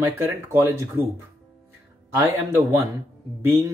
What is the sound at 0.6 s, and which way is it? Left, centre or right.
Speech, right.